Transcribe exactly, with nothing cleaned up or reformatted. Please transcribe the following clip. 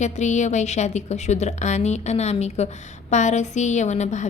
क्षत्रिय वैश्यादिक शूद्र आणि अनामिक पारसी यवन.